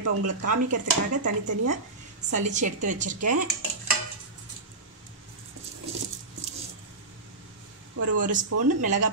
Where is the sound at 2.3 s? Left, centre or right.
Centre.